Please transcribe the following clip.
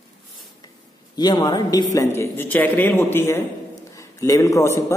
ये हमारा deep flange है। जो चेक रेल होती है लेवल क्रॉसिंग पर।